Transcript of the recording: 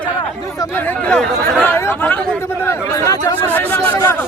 तुम्ही समजा हे केलं. खोटं बोलते.